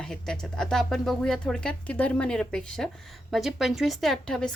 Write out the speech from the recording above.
आहेत त्याच्यात. आता आपण बघूया थोडक्यात की धर्मनिरपेक्ष म्हणजे 25 ते 28.